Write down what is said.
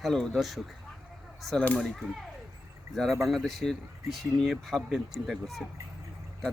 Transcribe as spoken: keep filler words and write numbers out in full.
Hello দর্শক, আসসালামু আলাইকুম। যারা বাংলাদেশের কৃষি নিয়ে ভাববেন, চিন্তা করছেন।